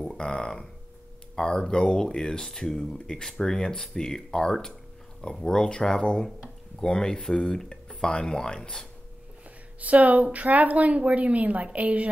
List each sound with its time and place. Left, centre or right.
0.1 s speech: centre
9.8 s speech: right